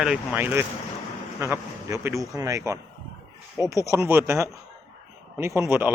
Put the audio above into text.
เลยใหม่เลย นะครับ เดี๋ยวไปดูข้างในก่อน โอ้พวก Converse นะฮะ อันนี้ Converse อะไร